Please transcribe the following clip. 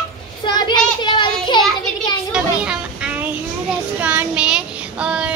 तो अभी हम सिर्फ खेलते हुए दिखाएंगे। अभी हम आए हैं रेस्टोरेंट में और।